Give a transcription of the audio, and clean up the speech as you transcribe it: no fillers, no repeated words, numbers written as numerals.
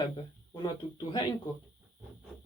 Вона тут тугенько.